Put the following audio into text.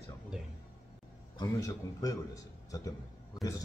네. 광명시가 공포에 걸렸어요. 저 때문에. 그래서.